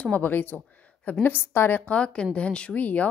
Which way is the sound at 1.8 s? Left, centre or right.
Left.